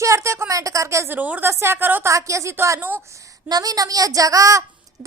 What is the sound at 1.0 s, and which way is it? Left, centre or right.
Speech, right.